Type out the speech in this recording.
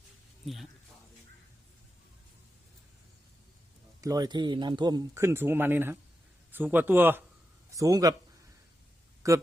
นี่ฮะ รอยที่น้ำท่วมขึ้นสูงประมาณนี้นะฮะ สูงกว่าตัว สูงกับ เกือบ